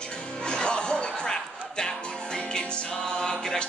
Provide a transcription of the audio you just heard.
Oh, holy crap, that would freaking suck. It actually.